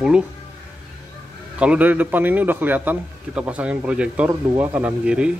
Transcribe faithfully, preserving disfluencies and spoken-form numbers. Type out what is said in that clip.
Kalau dari depan ini udah kelihatan, kita pasangin proyektor dua kanan kiri.